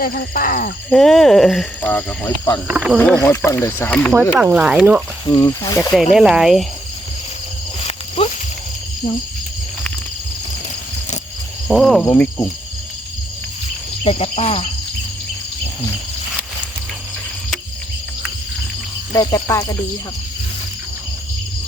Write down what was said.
ได้ทั้งป้า เออ ปลากับหอยปังโอ้หอยปังได้สาม หอยปังหลายเนาะ อืม อยากได้หลายๆโอ้ บ่มีกุ้ง ได้แต่ป้า ได้แต่ป้าก็ดีครับ